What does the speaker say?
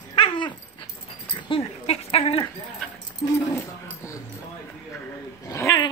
Dad looks like someone who has no idea what is.